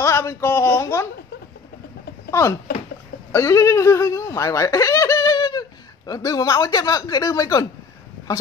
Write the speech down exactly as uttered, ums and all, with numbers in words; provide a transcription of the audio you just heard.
អត់មានកហងកូនអូនអីម៉ៃម៉ៃឌឺមកមកទៀតមកគេឌឺមិនកូន។